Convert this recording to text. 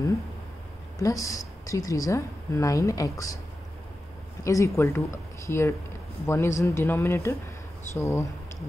Plus 3 3 is 9x is equal to, here 1 is in denominator, so.